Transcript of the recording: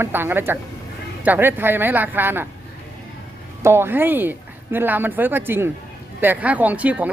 มันต่างอะไรจากประเทศไทยไหมราคาน่ะ ต่อให้เงินลาวมันเฟ้อก็จริง แต่ค่าครองชีพของ